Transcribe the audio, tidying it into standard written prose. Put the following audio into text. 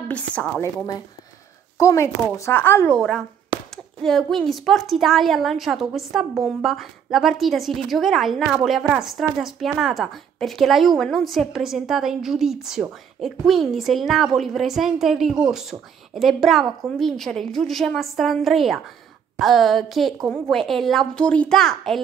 Abissale come cosa. Allora, quindi Sportitalia ha lanciato questa bomba, la partita si rigiocherà, il Napoli avrà strada spianata perché la Juve non si è presentata in giudizio e quindi se il Napoli presenta il ricorso ed è bravo a convincere il giudice Mastrandrea, che comunque è l'autorità, è